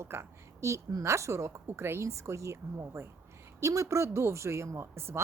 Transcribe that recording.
І наш урок української мови. І ми продовжуємо з вами.